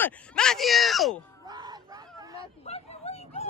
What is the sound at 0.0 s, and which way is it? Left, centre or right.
Speech, centre.